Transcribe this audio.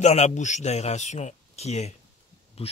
Dans la bouche d'aération qui est bouche.